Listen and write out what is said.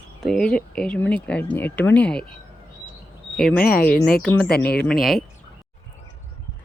ഇപ്പോൾ 7 മണി കഴിഞ്ഞ് 8 മണിയായി. 7 മണിയായി എഴുന്നേൽക്കുമ്പോൾ തന്നെ 7 മണിയായി.